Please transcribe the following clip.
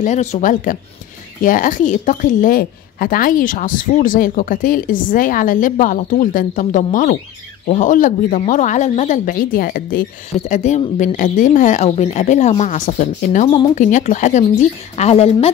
لارس وبالكم. يا أخي اتقي الله، هتعيش عصفور زي الكوكاتيل إزاي على اللب على طول؟ ده انت مدمرة. وهقول لك بيدمروا على المدى البعيد يعني قد إيه. بنقدمها أو بنقابلها مع عصافيرنا، ان هم ممكن ياكلوا حاجة من دي على المدى.